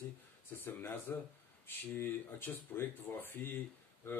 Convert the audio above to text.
Se semnează și acest proiect va fi